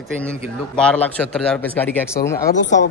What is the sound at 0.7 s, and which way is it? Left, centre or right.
A man's voice, centre.